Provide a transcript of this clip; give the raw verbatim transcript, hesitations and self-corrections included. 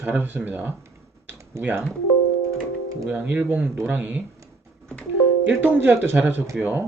잘하셨습니다. 우양, 우양 일봉 노랑이, 일동제약도 잘하셨고요.